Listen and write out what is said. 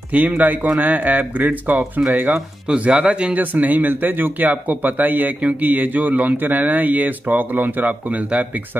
Themed icon है, app grids का option रहेगा। तो ज्यादा चेंजेस नहीं मिलते, जो कि आपको पता ही है, क्योंकि ये जो लॉन्चर है ना, ये स्टॉक लॉन्चर आपको मिलता है पिक्सल।